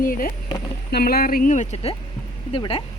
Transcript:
പിന്നീട് നമ്മൾ ആ റിങ് വെച്ചിട്ട് ഇതിവിടെ